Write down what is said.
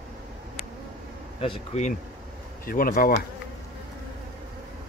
There's a queen. She's one of our.